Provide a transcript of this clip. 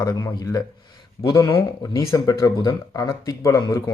சாதகமாக இல்லை. புதனும் நீசம் பெற்ற புதன், ஆனால் திக்பலம் இருக்கும்.